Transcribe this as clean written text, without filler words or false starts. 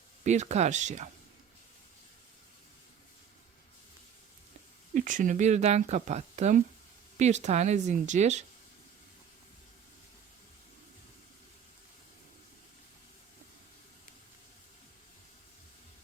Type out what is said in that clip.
Bir karşıya. Üçünü birden kapattım. Bir tane zincir.